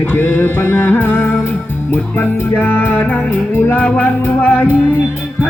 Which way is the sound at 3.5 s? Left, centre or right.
Left.